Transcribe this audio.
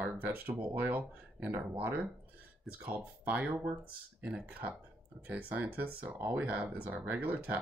Our vegetable oil and our water. It's called Fireworks in a Cup. Okay, scientists, so all we have is our regular tap.